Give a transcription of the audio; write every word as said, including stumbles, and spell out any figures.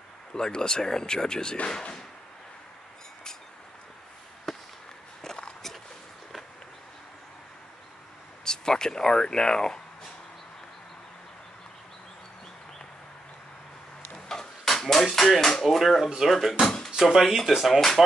Legless Heron judges you. It's fucking art now. Moisture and odor absorbent. So if I eat this, I won't fart.